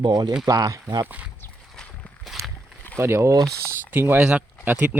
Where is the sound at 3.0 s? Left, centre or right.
Right.